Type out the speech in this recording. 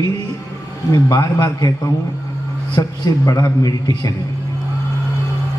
मैं बार बार कहता हूँ, सबसे बड़ा मेडिटेशन है।